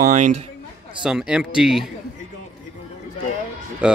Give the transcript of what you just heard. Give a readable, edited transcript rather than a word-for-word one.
Find some empty